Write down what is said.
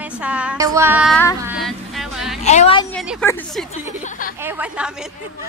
Sa Ewha University. Ewan namin.